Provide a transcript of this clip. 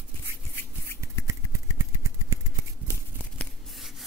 (no speech)